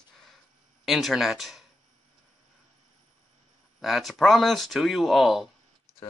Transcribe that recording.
Internet. That's a promise to you all.